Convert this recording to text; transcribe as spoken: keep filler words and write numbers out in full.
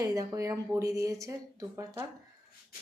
এই দেখো এরম বড়ি দিয়েছে দু পাতা।